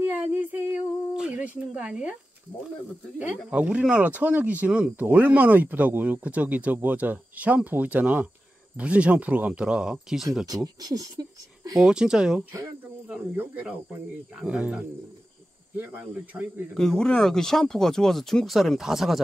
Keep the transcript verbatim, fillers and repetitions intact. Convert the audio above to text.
아니세요 이러시는 거 아니에요? 몰라요. 그게 아, 우리나라 처녀 귀신은 얼마나 이쁘다고. 그 저기 저 뭐 저 샴푸 있잖아. 무슨 샴푸로 감더라 귀신들도. 귀신. 어, 진짜요. 천연등사는 요괴라고 그니 안 간다는 제가 천연귀 그 우리나라 그 샴푸가 좋아서 중국 사람이 다 사가잖아.